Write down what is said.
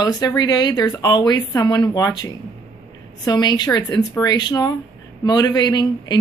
Post every day, there's always someone watching. So make sure it's inspirational, motivating, and